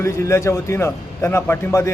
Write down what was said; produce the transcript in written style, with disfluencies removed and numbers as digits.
जिल्ह्याच्या वतीनं त्यांना पाठिंबा.